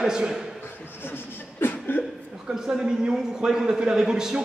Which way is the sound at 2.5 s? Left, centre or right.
Centre.